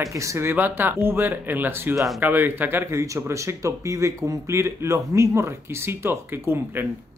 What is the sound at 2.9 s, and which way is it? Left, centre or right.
Speech, right.